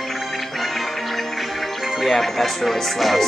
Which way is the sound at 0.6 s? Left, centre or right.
Centre.